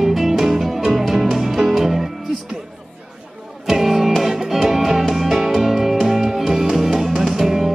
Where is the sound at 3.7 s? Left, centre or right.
Centre.